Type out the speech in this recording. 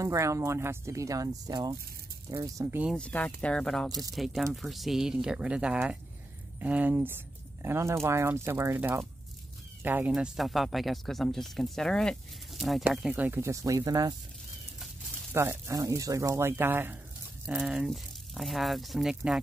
Ground one has to be done still. There's some beans back there, but I'll just take them for seed and get rid of that. And I don't know why I'm so worried about bagging this stuff up. I guess because I'm just considerate when I technically could just leave the mess. But I don't usually roll like that. And I have some knickknack.